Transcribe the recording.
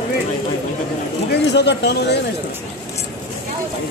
Mukesh ji sir, turn हो जाएगा ना।